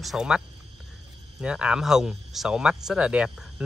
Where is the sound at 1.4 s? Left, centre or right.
Centre.